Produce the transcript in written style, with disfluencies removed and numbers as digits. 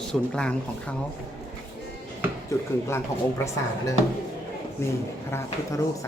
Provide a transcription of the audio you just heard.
ศูนย์กลางของเขา จุดกึ่งกลางขององค์ปราสาทเลย นี่พระพุทธรูป